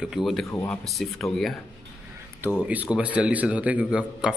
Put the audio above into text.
क्योंकि वो देखो वहाँ पे शिफ्ट हो गया। तो इसको बस जल्दी से धोते हैं क्योंकि अब काफ़ी।